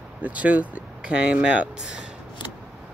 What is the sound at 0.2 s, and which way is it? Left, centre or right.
Speech, right.